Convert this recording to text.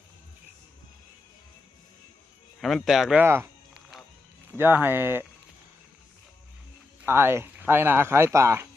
ให้มันแตกเด้อ อย่าให้อาย ขายหน้าขายตา